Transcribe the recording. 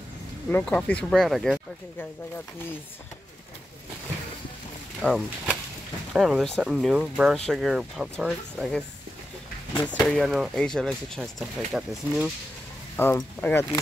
No coffees for Brad, I guess. Okay, guys, I got these. I don't know, there's something new. Brown sugar Pop-Tarts, I guess. New cereal, I know Asia likes to try stuff. I got this new. I got these.